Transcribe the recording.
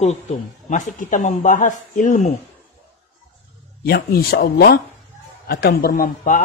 Kultum. Masih kita membahas ilmu yang insya Allah akan bermanfaat.